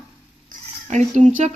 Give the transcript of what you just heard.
आणि तुमचं.